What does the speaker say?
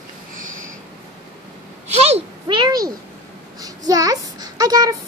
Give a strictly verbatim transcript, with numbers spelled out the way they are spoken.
Hey, Riri. Yes, I got a